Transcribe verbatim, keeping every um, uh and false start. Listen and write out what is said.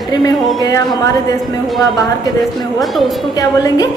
में हो गया, हमारे देश में हुआ, बाहर के देश में हुआ, तो उसको क्या बोलेंगे?